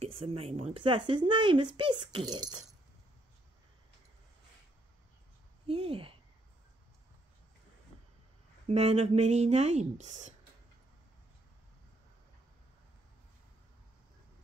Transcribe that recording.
It's the main one because that's his name, it's Biscuit. Yeah. Man of many names.